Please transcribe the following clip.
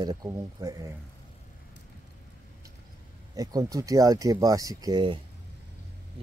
Comunque e con tutti gli alti e bassi che.